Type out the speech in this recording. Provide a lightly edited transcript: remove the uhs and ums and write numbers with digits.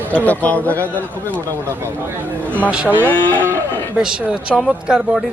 একটা পাও দেখায় দেন, খুবই মোটা মোটা পাও। মাশাআল্লাহ, বেশ চমৎকার বডি।